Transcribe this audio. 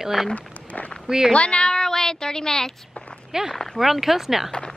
We are 1 hour away, 30 minutes. Yeah, we're on the coast now.